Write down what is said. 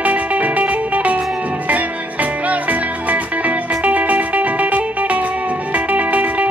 Quiero encontrarte.